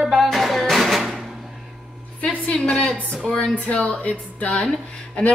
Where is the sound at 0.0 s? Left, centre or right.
Centre.